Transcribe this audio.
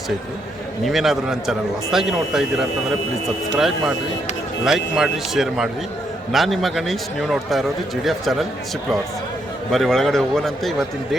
ಐತ್ರಿ. ನೀವೇನಾದರೂ ನನ್ನ ಚಾನಲ್ ಹೊಸದಾಗಿ ನೋಡ್ತಾ ಇದ್ದೀರಾ ಅಂತಂದರೆ ಪ್ಲೀಸ್ ಸಬ್ಸ್ಕ್ರೈಬ್ ಮಾಡಿರಿ, ಲೈಕ್ ಮಾಡಿರಿ, ಶೇರ್ ಮಾಡಿರಿ. ನಾನು ನಿಮ್ಮ ಗಣೇಶ್, ನೀವು ನೋಡ್ತಾ ಇರೋದು GDF channel ship lovers. ಬರೀ ಒಳಗಡೆ ಹೋಗೋಣಂತೆ. ಇವತ್ತಿನ ಡೇಟ್.